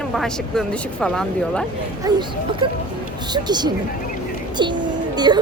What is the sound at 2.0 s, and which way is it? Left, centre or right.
A woman's voice, centre.